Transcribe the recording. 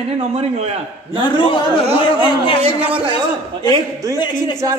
Numbering हो यहाँ। 1 2 3 4।